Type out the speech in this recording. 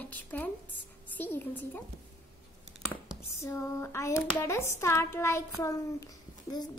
Pens. See, you can see them. So I better start like from this.